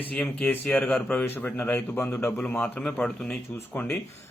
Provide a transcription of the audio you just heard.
CM KCR గారు ప్రవేశపెట్టిన రైతు బంధు డబ్బులు మాత్రమే పడుతున్నాయి, చూసుకోండి.